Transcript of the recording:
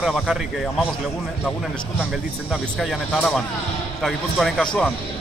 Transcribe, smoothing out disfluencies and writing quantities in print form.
Bakarrik 15 lagunen eskutan gelditzen da Bizkaian eta Araban, eta Gipuzkoaren kasuan.